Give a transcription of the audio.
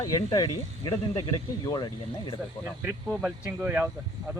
8 ಅಡಿ, ಗಿಡದಿಂದ ಗಿಡಕ್ಕೆ 7 ಅಡಿಯನ್ನ ಇಡಬೇಕು ನಾವು. ಡ್ರಿಪ್ ಮಲ್ಚಿಂಗ್ ಯಾವ್ದು ಅದು?